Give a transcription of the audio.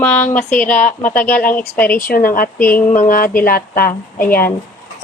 Masira, matagal ang expiration ng ating mga dilata. Ayan.